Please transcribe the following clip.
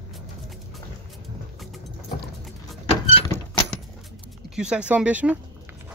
285 mi?